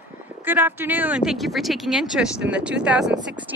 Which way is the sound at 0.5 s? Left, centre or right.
Centre.